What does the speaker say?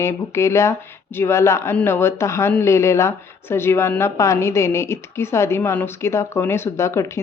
भुकेल्या जीवाला अन्न व तहानलेल्या सजीवांना पाणी देणे इतकी साधी माणुसकी दाखवणेसुद्धा कठीण.